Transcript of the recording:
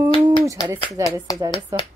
잘했어, 잘했어, 잘했어.